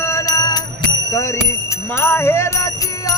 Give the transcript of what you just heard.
करी माहेराची.